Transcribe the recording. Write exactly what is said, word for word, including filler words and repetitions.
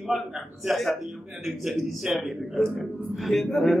Gimana siasatinya mungkin ada yang bisa di-share gitu kan. Ya, tadi.